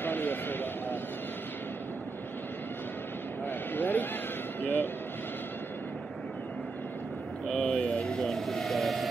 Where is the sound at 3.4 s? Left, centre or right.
Left.